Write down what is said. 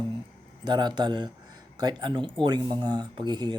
daratal, kahit anong uring mga paghihirap.